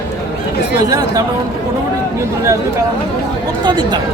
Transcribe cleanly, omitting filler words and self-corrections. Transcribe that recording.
বুঝতে পারছেন? দামটা অটোমেটিক নিয়ন্ত্রণে আসবে, কারণ অত্যাধিক দাম।